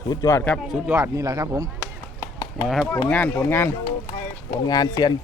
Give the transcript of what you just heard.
สุดยอดครับสุดยอดนี่แหละครับผม นี่แหละครับผลงานเซียน